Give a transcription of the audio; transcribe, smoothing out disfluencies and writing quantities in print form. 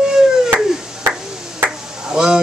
Wow.